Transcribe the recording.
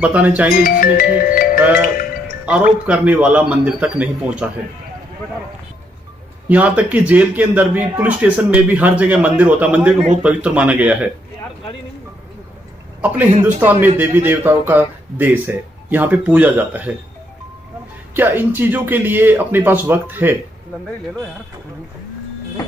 बताना चाहेंगे जिसमें कि आरोप करने वाला मंदिर तक नहीं पहुंचा है। यहां तक कि जेल के अंदर भी, पुलिस स्टेशन में भी हर जगह मंदिर होता है। मंदिर को बहुत पवित्र माना गया है। अपने हिंदुस्तान में देवी देवताओं का देश है, यहाँ पे पूजा जाता है। क्या इन चीजों के लिए अपने पास वक्त है?